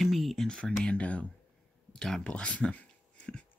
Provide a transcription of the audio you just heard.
Jimmy and Fernando, God bless them.